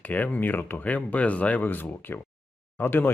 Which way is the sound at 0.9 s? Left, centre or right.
Left.